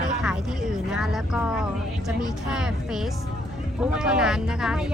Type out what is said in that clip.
ได้ขายที่อื่นนะคะ แล้วก็จะมีแค่ Facebook เท่านั้นนะคะ